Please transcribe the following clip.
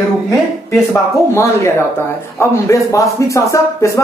रूप में पेशवा को मान लिया जाता है। अब वास्तविक शासक पेशवा।